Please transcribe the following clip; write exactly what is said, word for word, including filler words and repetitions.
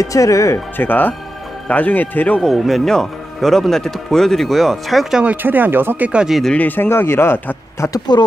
개체를 제가 나중에 데려고 오면요, 여러분들한테 또 보여드리고요. 사육장을 최대한 여섯 개까지 늘릴 생각이라 다, 다트프로.